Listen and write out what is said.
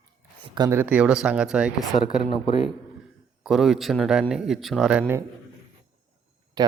एकंदरीत एवढं सांगायचं आहे की सरकारी नोकरी करू इच्छिणाऱ्यांनी.